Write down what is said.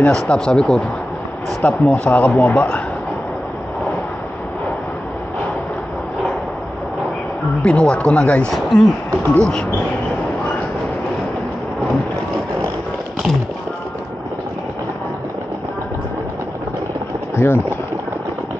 Niya stop, sabi ko, stop mo, saka ka bumaba. Binuhat ko na, guys. Hindi. Ayun.